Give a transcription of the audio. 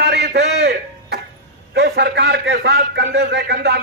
थे जो सरकार के साथ कंधे से कंधा।